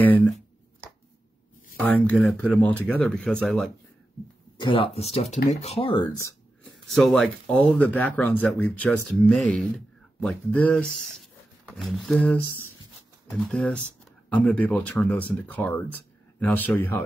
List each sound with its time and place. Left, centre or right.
0.0 s speech: centre
1.8 s speech: centre
4.6 s speech: left
6.6 s speech: centre